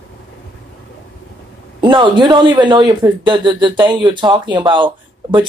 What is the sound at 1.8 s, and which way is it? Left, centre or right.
Speech, centre.